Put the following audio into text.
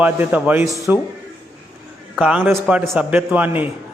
బాధ్యత వహిస్తూ కాంగ్రెస్ పార్టీ సభ్యత్వాన్ని.